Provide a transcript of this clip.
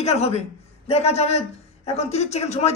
হবে, দেখা যাবে। এখন 30 সেকেন্ড সময়।